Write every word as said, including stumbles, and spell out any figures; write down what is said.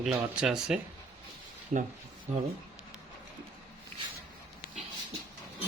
বাচ্চা আছে না, ধরো।